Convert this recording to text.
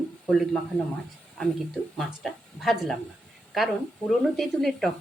হলুদ মাখানো মাছ, আমি কিন্তু মাছটা ভাজলাম না, কারণ পুরনো তেঁতুলের টক।